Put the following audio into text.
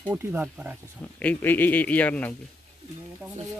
কোটি ভাগ করা আছে সব। এই এই এই এই জায়গাটার নাম কি? জায়গাটা মনে হয়।